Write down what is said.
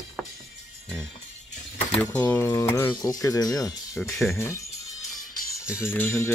네. 이어폰을 꽂게 되면 이렇게, 그래서 지금 현재.